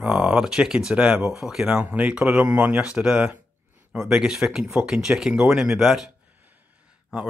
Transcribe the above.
Oh, I had a chicken today, but fucking hell, I could have done one yesterday. The biggest fucking chicken going in my bed. That